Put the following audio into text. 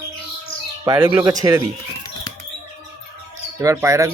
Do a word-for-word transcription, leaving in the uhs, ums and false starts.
পায়রাগুলোকে ছেড়ে দিই। এবার পায়রা।